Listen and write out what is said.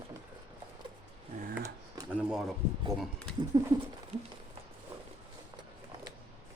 อันนั้นบ่เอาดอกกลม